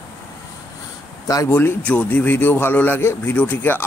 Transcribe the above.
তাই বলি, যদি ভিডিও ভালো লাগে ভিডিওটিকে।